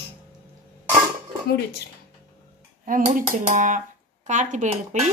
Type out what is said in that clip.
மூடி வச்சிடலாம். மூடி வச்சிடலாம். கார்த்தி பையலுக்கு போய்.